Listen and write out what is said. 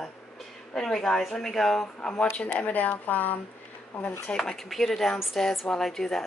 Anyway, guys, let me go. I'm watching Emmerdale Farm. I'm going to take my computer downstairs while I do that.